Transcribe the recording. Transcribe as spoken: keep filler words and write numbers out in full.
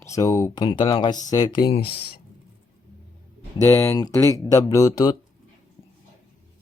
So, punta lang kayo sa settings. Then, click the Bluetooth.